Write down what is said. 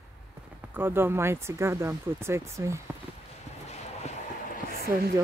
God Almighty, God and protect me. Send your